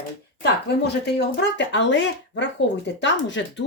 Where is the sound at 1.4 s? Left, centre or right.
Left.